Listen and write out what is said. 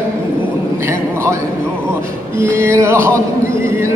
운행하며 일한 일.